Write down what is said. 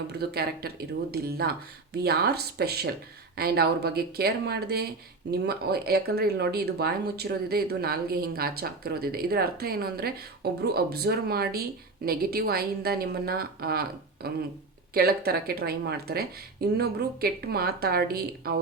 ಇನ್ನೊಬ್ರದ್ದು character ಇರುವುದಿಲ್ಲ. We are special and ಅವ್ರ ಬಗ್ಗೆ ಕೇರ್ ಮಾಡದೆ ನಿಮ್ಮ, ಯಾಕಂದರೆ ಇಲ್ಲಿ ನೋಡಿ, ಇದು ಬಾಯಿ ಮುಚ್ಚಿರೋದಿದೆ, ಇದು ನಾಲ್ಗೆ ಹಿಂಗೆ ಆಚೆ ಹಾಕಿರೋದಿದೆ. ಇದರ ಅರ್ಥ ಏನು ಅಂದರೆ, ಒಬ್ಬರು ಅಬ್ಸರ್ವ್ ಮಾಡಿ ನೆಗೆಟಿವ್ ಐಯಿಂದ ನಿಮ್ಮನ್ನು ಕೆಳಗೆ ತರೋಕ್ಕೆ ಟ್ರೈ ಮಾಡ್ತಾರೆ, ಇನ್ನೊಬ್ಬರು ಕೆಟ್ಟ ಮಾತಾಡಿ.